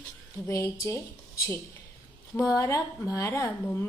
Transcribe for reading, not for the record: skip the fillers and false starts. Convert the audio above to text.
વહેંચે છે. મારા મમ્મી.